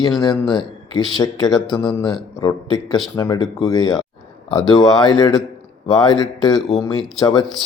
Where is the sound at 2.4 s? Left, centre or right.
Centre.